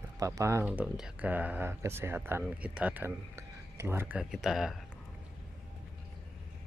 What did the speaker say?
Apa-apa untuk menjaga kesehatan kita dan keluarga kita.